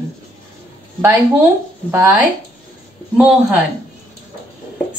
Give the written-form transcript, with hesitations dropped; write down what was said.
By whom? By Mohan.